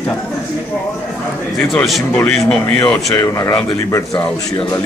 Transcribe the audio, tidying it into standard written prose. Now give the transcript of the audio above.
Dietro al simbolismo mio c'è una grande libertà, ossia la